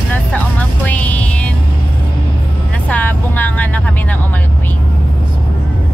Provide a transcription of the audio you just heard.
Nasa Umm Al Quwain. Nasa bunganga na kami ng Umm Al Quwain.